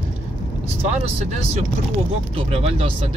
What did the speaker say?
Stvarno se desio 1. oktobra, valjda.